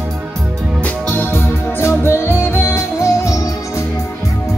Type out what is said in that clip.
Don't believe in hate.